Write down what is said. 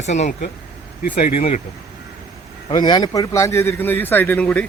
നമുക്ക് ഈ സൈഡിൽ നിന്ന് കിട്ടും. അപ്പോൾ ഞാനിപ്പോൾ ഒരു പ്ലാൻ ചെയ്തിരിക്കുന്നത് ഈ സൈഡിലും കൂടി.